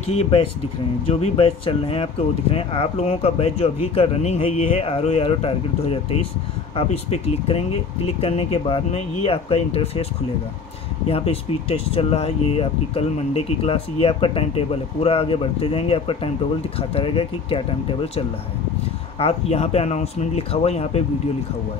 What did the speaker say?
देखिए ये बैच दिख रहे हैं, जो भी बैच चल रहे हैं आपके वो दिख रहे हैं। आप लोगों का बैच जो अभी का रनिंग है ये है ROARO target 2023। आप इस पर क्लिक करेंगे, क्लिक करने के बाद में ये आपका इंटरफेस खुलेगा। यहाँ पे स्पीड टेस्ट चल रहा है, ये आपकी कल मंडे की क्लास, ये आपका टाइम टेबल है। पूरा आगे बढ़ते जाएंगे, आपका टाइम टेबल दिखाता रहेगा कि क्या टाइम टेबल चल रहा है। आप यहाँ पे अनाउंसमेंट लिखा हुआ है, यहाँ पे वीडियो लिखा हुआ है।